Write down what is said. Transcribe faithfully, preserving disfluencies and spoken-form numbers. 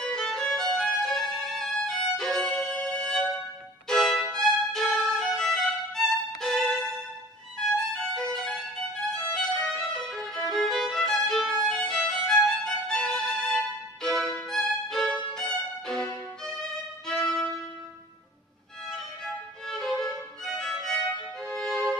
(no speech)